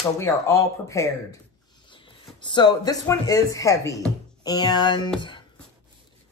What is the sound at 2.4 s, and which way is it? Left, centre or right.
Speech, centre.